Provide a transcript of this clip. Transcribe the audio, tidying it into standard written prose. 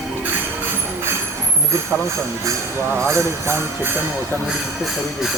ముగ్గురు స్థలం స్వామి ఇది. ఆల్రెడీ స్వామి చెప్పాను, ఒకసారి నోటీస్ ఇస్తే సర్వే చేశాను.